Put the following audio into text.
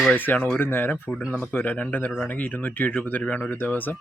പൈസയാണ് ഒരു നേരം ഫുഡിന് നമുക്ക് വരിക. രണ്ട് നേരമാണെങ്കിൽ 270 രൂപയാണ് ഒരു ദിവസം.